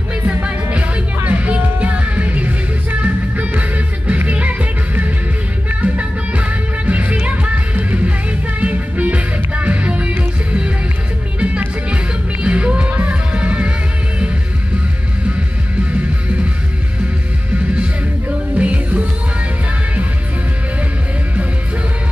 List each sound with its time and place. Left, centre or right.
0.3 s music: right
11.3 s music: right
18.6 s music: right